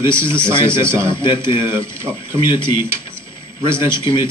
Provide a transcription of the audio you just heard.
This is the signs This is the sign. that the community, residential community.